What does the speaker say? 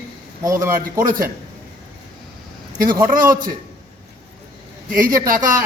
মমতা ব্যানার্জি করেছেন। কিন্তু ঘটনা হচ্ছে যে এই যে টাকা